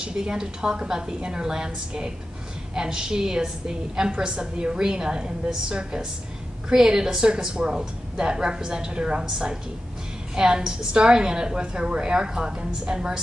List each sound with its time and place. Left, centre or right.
0.0 s a woman's voice: centre